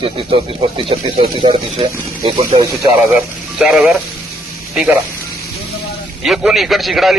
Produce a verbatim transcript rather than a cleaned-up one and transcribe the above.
तेहतीस, चौतीस, पस्तीस, छत्तीस, सदतीस, अडतीसशे, एकोणचाळीसशे, चार हजार, चार हजार. ठीक करा. एक कोणी इकडची इकडे आली.